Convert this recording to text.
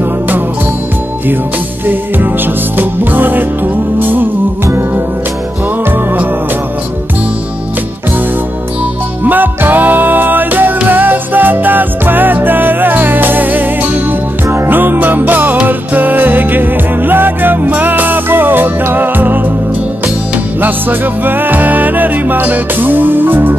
No, no, io con te ci sto buono e tu. Oh. Ma poi del resto t'aspetterei, non mi importa che la che mi può dare, lascia che viene rimane tu.